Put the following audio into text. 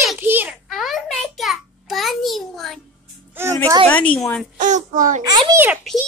Peter. I want to make a bunny one. You want to make a bunny one? I made a Peter.